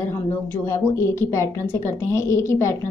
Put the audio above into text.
हम लोग जो है वो एक ही पैटर्न से करते हैं। एक ही पैटर्न।